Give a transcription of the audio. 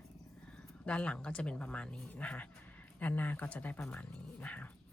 ด้านหลังก็จะเป็นประมาณนี้นะคะ ด้านหน้าก็จะได้ประมาณนี้นะคะ